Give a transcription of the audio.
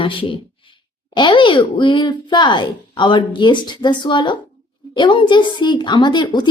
আসে। Away will fly our guest the swallow. এবং যে সে আমাদের।